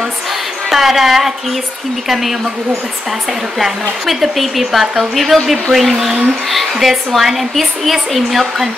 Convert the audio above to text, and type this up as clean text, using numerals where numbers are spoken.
Para at least hindi kami yung maghuhugas pa sa eroplano. With the baby bottle, we will be bringing this one, and this is a milk container.